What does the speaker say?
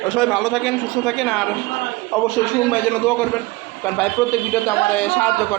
সবাই ভালো থাকেন, সুস্থ থাকেন, আর অবশ্যই সুমন ভাইয়ের জন্য দোয়া করবেন, কারণ ভাই প্রত্যেক ভিডিওতে আমার সাহায্য করে।